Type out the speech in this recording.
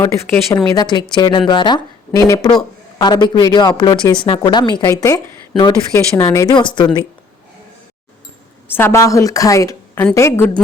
Notification మీద click చేయడం ద్వారా నేను ఎప్పుడు Arabic video upload చేసినా కూడా మీకైతే నోటిఫికేషన్ అనేది వస్తుంది. సబాహుల్ ఖైర్ అంటే గుడ్.